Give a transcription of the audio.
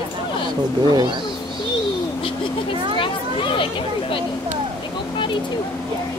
So big. Because giraffes pee like everybody. They go potty too.